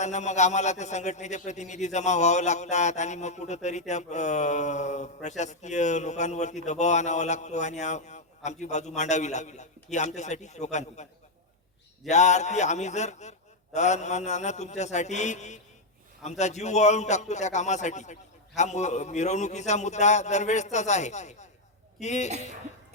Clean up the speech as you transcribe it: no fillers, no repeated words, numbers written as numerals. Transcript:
मग आम्हाला त्या संघटनेचे प्रतिनिधी जमा व्हावं लागतात आणि मग कुठंतरी त्या प्रशासकीय लोकांवरती दबाव आणावा लागतो आणि आमची बाजू मांडावी लागते. ही आमच्यासाठी शोकांतिका. ज्या अर्थी आम्ही जर तन मनानं तुमच्यासाठी आमचा जीव वाळून टाकतो त्या कामासाठी. हा मिरवणुकीचा मुद्दा दरवेळेसचाच आहे की.